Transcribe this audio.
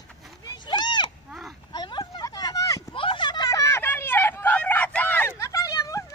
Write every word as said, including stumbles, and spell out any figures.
Źle! Ale można tak! Można tak, Natalia! Szybko wracaj! Natalia, można!